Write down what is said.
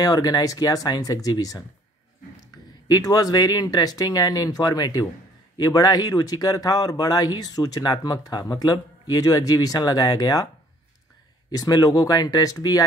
Organise किया science exhibition. It was very interesting and informative. ये बड़ा ही रुचिकर था और बड़ा ही सूचनात्मक था। मतलब ये जो एग्जीबिशन लगाया गया इसमें लोगों का इंटरेस्ट भी।